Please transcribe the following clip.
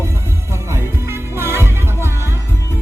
ทางไหน ทางขวาค่ะทางขวา